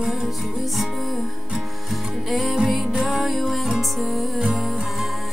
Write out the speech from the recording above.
Word you whisper, and every door you enter.